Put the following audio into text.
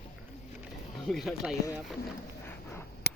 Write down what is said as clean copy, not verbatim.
ใส่เข้าไปครับ